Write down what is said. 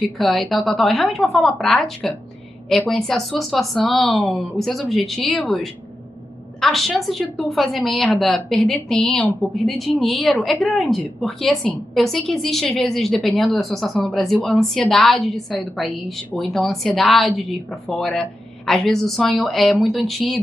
E tal, tal, tal. É realmente uma forma prática, é conhecer a sua situação, os seus objetivos. A chance de tu fazer merda, perder tempo, perder dinheiro é grande. Porque, assim, eu sei que existe, às vezes, dependendo da sua situação no Brasil, a ansiedade de sair do país, ou então a ansiedade de ir pra fora. Às vezes o sonho é muito antigo.